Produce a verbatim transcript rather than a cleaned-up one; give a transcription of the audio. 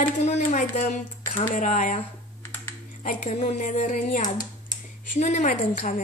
Adică nu ne mai dăm camera aia. Adică nu ne dăm în iad. Și nu ne mai dăm camera.